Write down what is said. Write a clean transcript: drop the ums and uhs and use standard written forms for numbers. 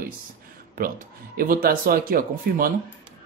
Pronto. Eu vou estar só aqui, ó, confirmando.